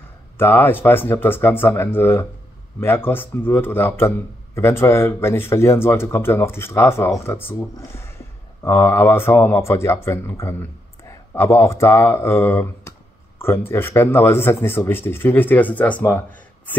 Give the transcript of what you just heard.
da. Ich weiß nicht, ob das Ganze am Ende mehr kosten wird oder ob dann eventuell, wenn ich verlieren sollte, kommt ja noch die Strafe auch dazu. Aber schauen wir mal, ob wir die abwenden können. Aber auch da könnt ihr spenden, aber es ist jetzt nicht so wichtig. Viel wichtiger ist jetzt erstmal